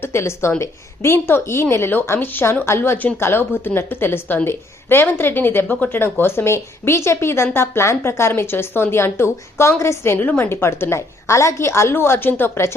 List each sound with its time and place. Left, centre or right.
0.0 s a woman's voice: left